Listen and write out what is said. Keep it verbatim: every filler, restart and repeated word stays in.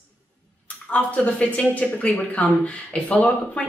After the fitting typically would come a follow-up appointment.